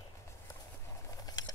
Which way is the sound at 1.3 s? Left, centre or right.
Centre.